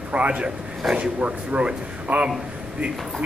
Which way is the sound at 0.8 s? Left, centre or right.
Centre.